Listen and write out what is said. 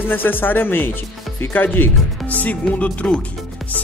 Desnecessariamente. Fica a dica. Segundo truque.